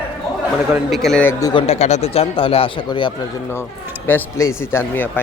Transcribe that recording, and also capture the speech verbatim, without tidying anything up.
মনে করেন বিকেলের এক দুই ঘন্টা কাটাতে চান, তাহলে আশা করি আপনার জন্য বেস্ট প্লেসই চানমিয়া।